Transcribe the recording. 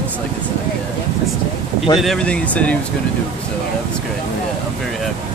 Just like I said, yeah. He did everything he said he was going to do, so that was great. Yeah, I'm very happy.